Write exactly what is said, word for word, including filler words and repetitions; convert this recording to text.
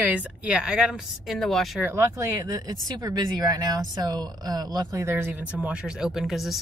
Anyways, yeah, I got them in the washer. Luckily, it's super busy right now, so uh, luckily there's even some washers open because this